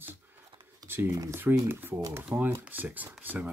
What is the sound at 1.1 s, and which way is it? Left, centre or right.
Speech, right.